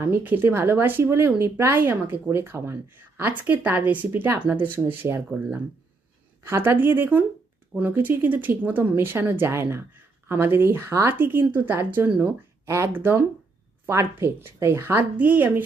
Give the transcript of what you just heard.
আমি খেতে ভালোবাসি বলে উনি প্রায় আমাকে করে খাওয়ান। আজকে তার রেসিপিটা আপনাদের সঙ্গে শেয়ার করলাম। হাতা দিয়ে দেখুন, কোনো কিছুই কিন্তু ঠিকমতো মেশানো যায় না। আমাদের এই হাতই কিন্তু তার জন্য একদম পারফেক্ট। তাই হাত দিয়েই আমি।